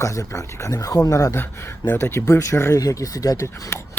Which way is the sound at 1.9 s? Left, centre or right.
Left.